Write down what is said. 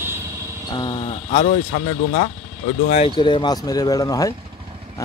আরও ওই সামনে ডোঙা, ওই ডোঙায় করে মাছ মেরে বেড়ানো হয়।